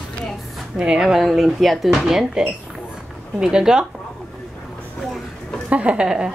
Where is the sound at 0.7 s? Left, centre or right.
Centre.